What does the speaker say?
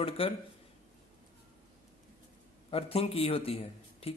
जोड़कर अर्थिंग की होती है, ठीक।